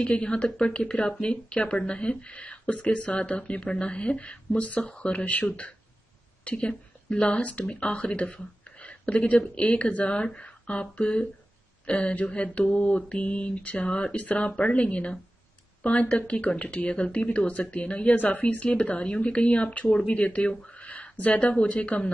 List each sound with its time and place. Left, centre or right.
0.0 s speech: left
18.1 s speech: left